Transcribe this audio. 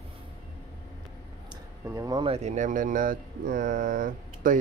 Những món này thì anh em nên tùy.